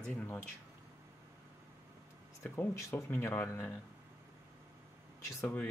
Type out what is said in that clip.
День-ночь. Стекло у часов минеральное. Часовые.